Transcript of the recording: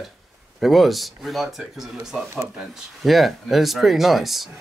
It was. We liked it because it looks like a pub bench. Yeah, it's pretty nice.